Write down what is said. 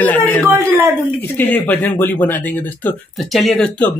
Gold ला दूंगी, इसके लिए बजरंग बली बना देंगे दोस्तों। तो चलिए दोस्तों।